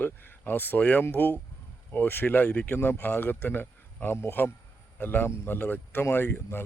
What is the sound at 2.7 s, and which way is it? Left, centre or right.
Speech, left.